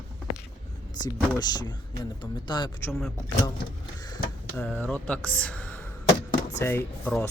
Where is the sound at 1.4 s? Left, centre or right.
Centre.